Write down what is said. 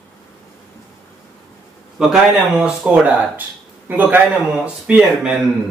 ఒక ఆయనేమో స్కోడాట్, ఇంకొక ఆయనేమో స్పియర్మెన్.